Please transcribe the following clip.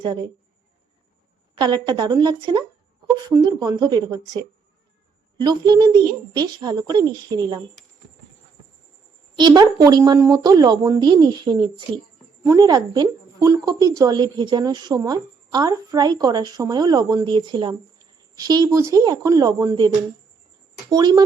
যাবে। কালারটা দারুণ লাগছে না? খুব সুন্দর গন্ধ বের হচ্ছে। লো ফ্লেমে দিয়ে বেশ ভালো করে মিশিয়ে নিলাম। এবার পরিমাণ মতো লবণ দিয়ে মিশিয়ে নিচ্ছি। মনে রাখবেন, ফুলকপি জলে ভেজানোর সময় আর ফ্রাই করার সময়ও লবণ দিয়েছিলাম, সেই বুঝেই এখন লবণ দেবেন। পরিমাণ।